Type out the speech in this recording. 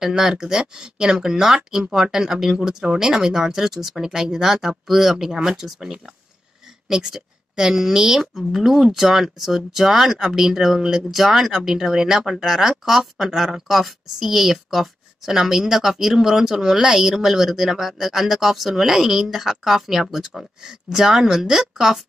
தான் இருக்குது. இங்கே நமக்கு not important அப்படின்னு கொடுத்துட்ட உடனே நம்ம இந்த ஆன்சரை சூஸ் பண்ணிக்கலாம். இதுதான் தப்பு அப்படிங்கிற மாதிரி சூஸ் பண்ணிக்கலாம். Next, the name Blue John. So John அப்படின்றவங்களுக்கு, ஜான் அப்படின்றவர் என்ன பண்றாராம்? Cough பண்றாராம். Cough, CAF, cough. So நம்ம இந்த காஃப் இரும்புறோம்னு சொல்லுவோம்ல, இருமல் வருது, நம்ம அந்த காஃப் சொல்லுவோம்ல, நீங்க இந்த காஃப் ஞாபகம் வச்சுக்கோங்க. ஜான் வந்து காஃப்.